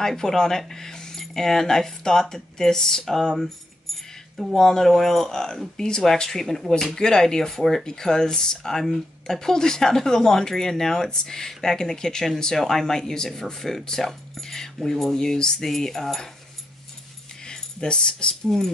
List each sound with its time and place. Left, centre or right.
0.0 s speech: centre
7.0 s speech: centre
15.1 s speech: centre
17.5 s speech: left